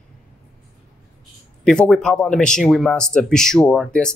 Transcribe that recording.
Before we power on the machine, we must be sure there's